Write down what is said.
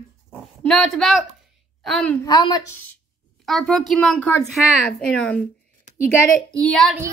No, it's about how much our Pokemon cards have, and you got it. You